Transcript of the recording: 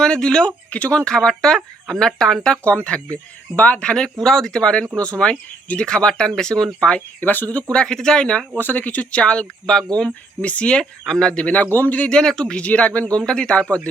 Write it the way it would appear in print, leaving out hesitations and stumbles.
মানে দিলেও কিছুক্ষণ খাবারটা আপনার টানটা কম থাকবে। বা ধানের কুড়াও দিতে পারেন কোনো সময়, যদি খাবার টান বেশিক্ষণ পায়। এবার শুধু তো কুড়া খেতে যায় না, ওর সাথে কিছু চাল বা গম মিশিয়ে আপনার দেবেন। আর গম যদি দেন একটু ভিজিয়ে রাখবেন গমটা দিয়ে তারপর দেবেন।